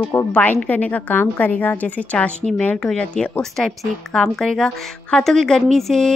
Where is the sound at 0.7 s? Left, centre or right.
Left.